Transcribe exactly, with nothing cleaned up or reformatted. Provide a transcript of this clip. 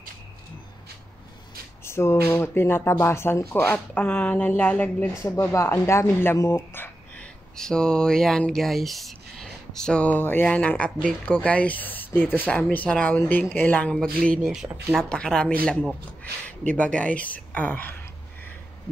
So, tinatabasan ko at uh, nanlalaglag sa baba. Ang daming lamok. So, yan guys. So, yan ang update ko guys. Dito sa aming surrounding, kailangan maglinis at napakaraming lamok. Diba guys? Ah.